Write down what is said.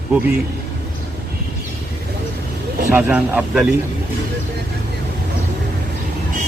কবি শাহজাহান আবদালি।